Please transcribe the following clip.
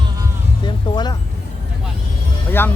เตรียมตัวแล้ว พยายาม